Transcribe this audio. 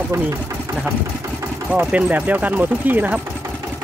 ก็มีนะครับ ก็เป็นแบบเดียวกันหมดทุกที่นะครับ